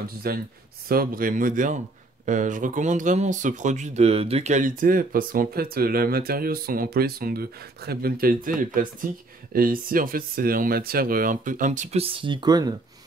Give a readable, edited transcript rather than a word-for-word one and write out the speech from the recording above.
Un design sobre et moderne. Je recommande vraiment ce produit de qualité parce qu'en fait les matériaux sont employés sont de très bonne qualité, les plastiques. Et ici en fait c'est en matière un petit peu silicone.